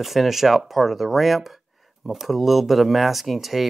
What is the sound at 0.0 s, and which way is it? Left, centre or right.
Speech, centre.